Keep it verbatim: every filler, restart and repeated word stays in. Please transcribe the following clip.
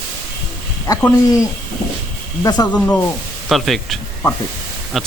এখনই বেচার জন্য পারফেক্ট। পারফেক্ট। আচ্ছা।